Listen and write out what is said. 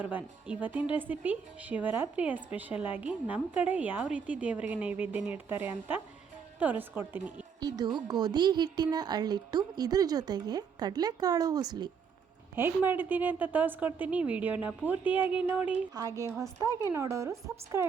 1. ಇವತ್ತಿನ recipe ಶಿವರಾತ್ರಿಯ special ಆಗಿ ನಮ್ಮ ಕಡೆ ಯಾವ ರೀತಿ ದೇವರಿಗೆ ನೈವೇದ್ಯ ನೀಡ್ತಾರೆ ಅಂತ ತೋರಿಸ್ಕೊಡ್ತೀನಿ. ಇದು ಗೋಧಿ ಹಿಟ್ಟಿನ ಅಳ್ಳಿಟ್ಟು, ಇದ್ರ ಜೊತೆಗೆ ಕಡಲೆಕಾಳು ಹುಸ್ಲಿ ಹೇಗೆ ಮಾಡಿದ್ದೀನಿ ಅಂತ ತೋರಿಸ್ಕೊಡ್ತೀನಿ. ವಿಡಿಯೋನ ಪೂರ್ತಿಯಾಗಿ ನೋಡಿ, ಹಾಗೆ ಹೊಸದಾಗಿ ನೋಡೋರು ಸಬ್ಸ್ಕ್ರೈಬ್.